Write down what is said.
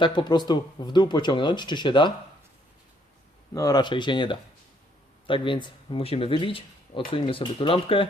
Tak po prostu w dół pociągnąć, czy się da? No raczej się nie da. Tak więc musimy wybić. Odsuńmy sobie tu lampkę.